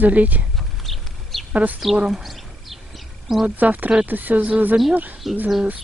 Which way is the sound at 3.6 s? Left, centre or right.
Right.